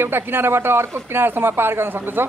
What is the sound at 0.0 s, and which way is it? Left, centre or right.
Speech, right.